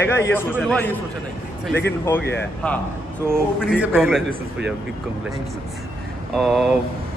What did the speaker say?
ये सोचा नहीं, लेकिन हो गया है। हाँ, तो बिग कॉन्ग्रेचुलेशंस भैया, बिग कॉन्ग्रेचुलेशंस।